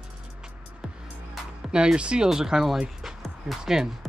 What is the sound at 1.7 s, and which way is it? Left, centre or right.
Speech, right.